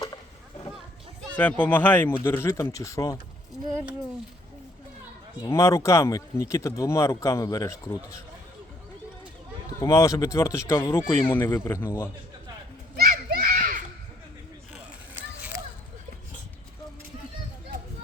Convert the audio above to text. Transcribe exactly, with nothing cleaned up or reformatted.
Сем, помагай йому, держи там чи що. Держу. Двома руками. Нікіта, двома руками береш, крутиш. То помало, щоб отверточка в руку йому не випригнула.